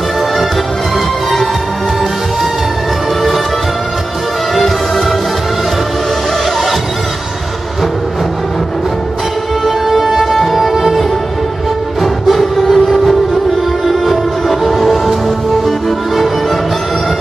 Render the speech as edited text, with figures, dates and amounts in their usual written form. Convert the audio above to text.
(no speech)